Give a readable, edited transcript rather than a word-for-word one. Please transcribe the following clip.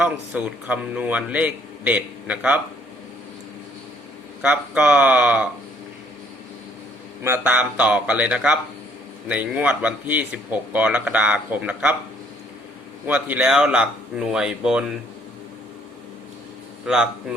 องสูตรคำนวณเลขเด็ดนะครับ ครับก็ มาตามต่อกันเลยนะครับ ในงวดวันที่ 16 กรกฎาคมนะครับ งวดที่แล้วหลักหน่วยบน หลัก